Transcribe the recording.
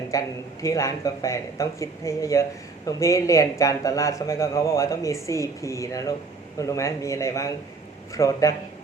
กันที่ร้านกาแฟเนี่ยต้องคิดให้เยอะๆหลวงพี่เรียนการตลาดสมัยก่อนเขาบอกว่าต้องมี 4P นะลูกรู้ไหมมีอะไรบ้าง Product.